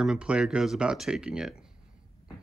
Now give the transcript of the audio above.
German player goes about taking it.